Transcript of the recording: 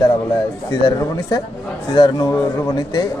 তারা বলে সিজারের রুম নিছে, সিজার রুম নিতে।